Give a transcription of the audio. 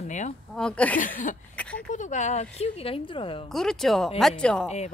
네요. 청포도가 키우기가 힘들어요. 그렇죠. 네, 맞죠? 네.